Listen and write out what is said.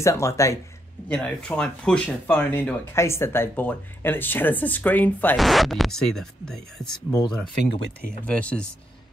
Something like they, you know, try and push a phone into a case that they bought and it shatters the screen face. You can see it's more than a finger width here versus